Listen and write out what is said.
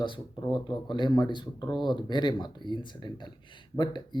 ಸುಟ್ಟರೋ ಅಥವಾ ಕೊಲೆ ಮಾಡಿ ಸುಟ್ಟರೋ ಅದು ಬೇರೆ ಮಾತು ಈ ಇನ್ಸಿಡೆಂಟಲ್ಲಿ. ಬಟ್.